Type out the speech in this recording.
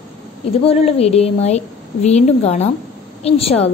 ഇതുപോലുള്ള വീഡിയോയുമായി വീണ്ടും കാണാം ഇൻഷാ.